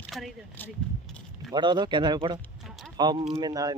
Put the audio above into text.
ઠરી દે, ઠરી. બડો તો કેનાલ પડો. હમ મેં નાળે.